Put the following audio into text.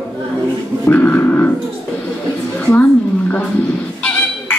Фламинго.